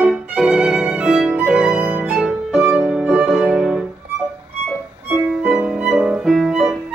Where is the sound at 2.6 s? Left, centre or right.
Right.